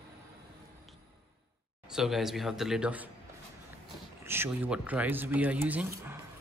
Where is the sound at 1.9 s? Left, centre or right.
Centre.